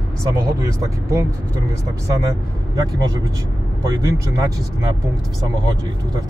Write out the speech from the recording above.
Samochodu jest taki punkt, w którym jest napisane, jaki może być pojedynczy nacisk na punkt w samochodzie. I tutaj w